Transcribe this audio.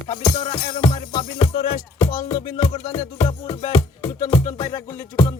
খাবি তোরা এরম মারি পাবি না তো রেস্ট। অল নবীনগর জানে দুর্গাপুর বেস্ট। দুটন দুটন বাইরা গুলি জুটন।